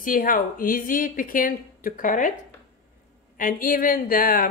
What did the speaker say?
See how easy it became to cut it? And even the